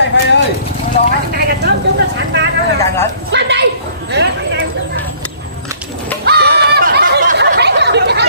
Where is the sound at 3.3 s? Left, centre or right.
Right.